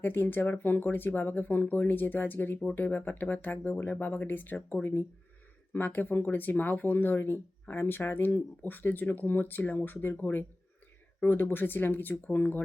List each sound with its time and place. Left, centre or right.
0.0 s speech: left